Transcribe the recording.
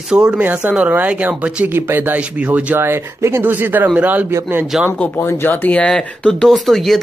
Episode में हसन और अनाया के यहाँ बच्चे की पैदाइश भी हो जाए, लेकिन दूसरी तरफ मिराल भी अपने अंजाम को पहुंच जाती है। तो दोस्तों ये।